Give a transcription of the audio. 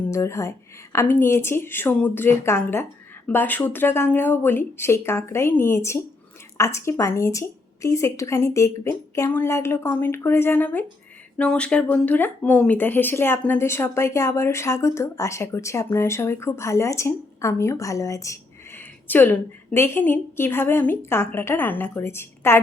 সুন্দর হয়। আমি নিয়েছি সমুদ্রের কাঁকড়া বা সুতরা কাঁকড়াও বলি, সেই কাঁকড়াই নিয়েছি। আজকে বানিয়েছি। প্লিজ একটুখানি দেখবেন, কেমন লাগলো কমেন্ট করে জানাবেন। নমস্কার বন্ধুরা, মৌমিতার হেসেলে আপনাদের সবাইকে আবারও স্বাগত। আশা করছি আপনারা সবাই খুব ভালো আছেন, আমিও ভালো আছি। চলুন দেখে নিন কিভাবে আমি কাঁকড়াটা রান্না করেছি। তার